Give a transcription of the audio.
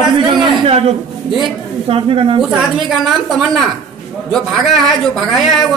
आदमी का नाम क्या है? जी, उस आदमी का नाम तमन्ना, जो भागा है, जो भगाया है वो।